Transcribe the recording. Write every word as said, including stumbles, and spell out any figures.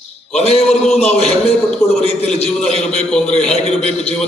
ಕೊನೆಯವರೆಗೂ ನಾವು ಹೆಮ್ಮೆ ಪಟ್ಟುಕೊಳ್ಳುವ ರೀತಿಯಲ್ಲಿ ಜೀವನ ಇರಬೇಕು ಅಂದ್ರೆ ಹೇಗಿರಬೇಕು ಜೀವನ?